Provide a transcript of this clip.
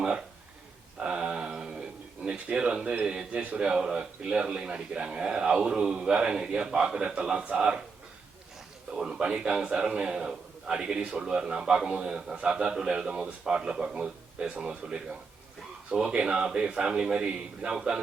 Next year வந்து S J. சூர்யாவோட கில்லர்லையும் நடிக்கிறாங்க. அவரு வேற நிறையா பார்க்குற இடத்தெல்லாம் சார் ஒன்று பண்ணியிருக்காங்க சார்னு அடிக்கடி சொல்லுவார். நான் பார்க்கும்போது, நான் சர்தார் டூவில் எழுதும் போது, ஸ்பாட்டில் பார்க்கும்போது, பேசும்போது சொல்லியிருக்காங்க. ஸோ ஓகே, நான் அப்படியே ஃபேமிலி மாதிரி இப்படி தான் உட்காந்து.